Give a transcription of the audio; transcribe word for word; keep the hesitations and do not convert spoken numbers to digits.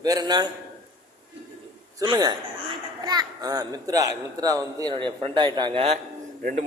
பேர் என்ன சொல்லுங்க? ஆ, மித்ரா. மித்ரா வந்து என்னுடைய ஃப்ரெண்ட் ஆயிட்டாங்க. ரெண்டு.